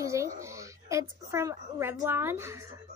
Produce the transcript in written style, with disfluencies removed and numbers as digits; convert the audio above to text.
Using. It's from Revlon.